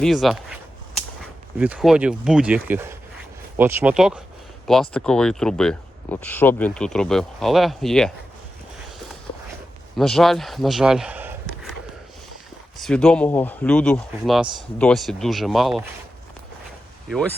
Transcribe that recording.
Заліза, відходів будь-яких. От шматок пластикової труби. От що б він тут робив? Але є. На жаль, свідомого люду в нас досі дуже мало. І ось.